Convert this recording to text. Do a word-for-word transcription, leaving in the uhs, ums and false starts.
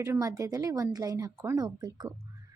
ಮಧ್ಯದಲ್ಲಿ ಒಂದು ಲೈನ್ ಹಾಕ್ಕೊಂಡು ಹೋಗಬೇಕು.